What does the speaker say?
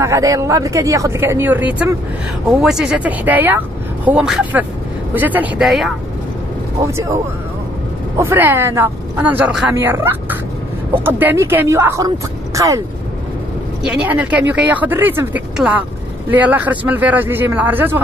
غادا يلاه بالكاد ياخذ ال camion ال rythme، هو جات الحدايا، هو مخفف وجات الحدايا وفرانه، أنا نجر الخاميه الرق وقدامي كاميو آخر متقل، يعني أنا الكاميو كياخذ ال rythme في ديك الطلعة اللي يلاه خرجت من ال virage اللي جاي من العرجات.